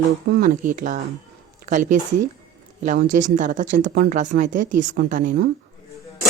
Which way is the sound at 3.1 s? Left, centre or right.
Right.